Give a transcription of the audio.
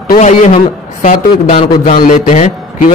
तो आइए हम सात्विक दान को जान लेते हैं कि।